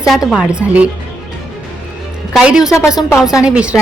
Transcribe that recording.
वाढ झाली. काही दिवसापासून पावसाने विश्रांती.